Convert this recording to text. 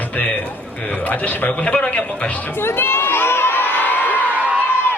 때 그 아저씨 말고 해바라기 한번 가시죠.